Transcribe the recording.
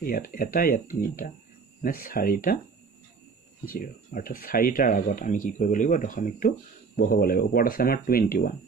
ইয়াত এটা, ইয়াত তিনিটা, মানে চাৰিটা জিৰ'। অৰ্থাৎ চাৰিটাৰ আগত আমি কি কৰিব লাগিব? দশমিকটো বহুৱাব লাগিব। ওপৰত আছে আমাৰ 21।